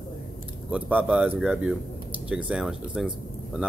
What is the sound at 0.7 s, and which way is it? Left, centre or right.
Speech, centre.